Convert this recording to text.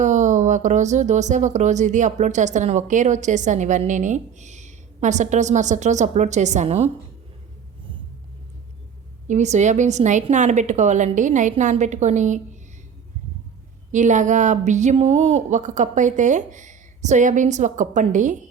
ఒకరోజు దోశ, ఒకరోజు ఇది అప్లోడ్ చేస్తాను. ఒకే రోజు చేశాను ఇవన్నీని, మరుసటి రోజు మరుసటి రోజు అప్లోడ్ చేశాను. ఇవి సోయాబీన్స్ నైట్ నానబెట్టుకోవాలండి. నైట్ నానబెట్టుకొని ఇలాగా బియ్యము ఒక కప్ అయితే సోయాబీన్స్ ఒక కప్ అండి.